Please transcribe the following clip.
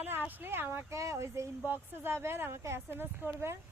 আসলে আমাকে ওই যে ইনবক্সে যাবেন, আমাকে SMS করবেন।